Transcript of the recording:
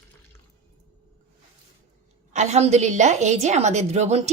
আলহামদুলিল্লাহ, এই যে আমাদের দ্রবণটি।